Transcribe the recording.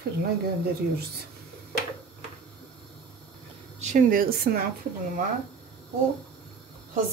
Fırına gönderiyoruz. Şimdi ısınan fırınıma bu hazır.